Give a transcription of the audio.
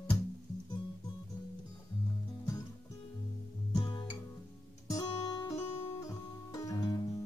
(no speech)